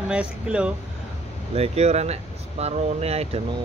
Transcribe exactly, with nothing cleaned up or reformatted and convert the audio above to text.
Mes iki lho. Lah iki ora nek separone ae dan.